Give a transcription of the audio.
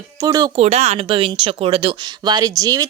ఎప్పుడూ కూడా అనుభవించకూడదు. వారి జీవిత.